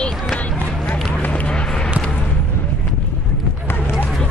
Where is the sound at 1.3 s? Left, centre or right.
Left.